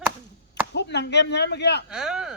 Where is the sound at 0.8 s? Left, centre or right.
Left.